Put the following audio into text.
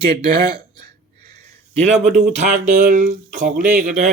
7นะฮะ เดี๋ยวเรามาดูทางเดินของเลขกันนะฮะ